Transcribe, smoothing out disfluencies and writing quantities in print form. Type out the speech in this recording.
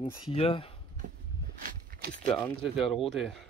Und hier ist der andere, der rote.